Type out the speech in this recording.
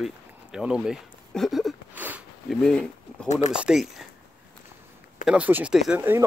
They don't know me. You mean a whole nother state. And I'm switching states. And you know,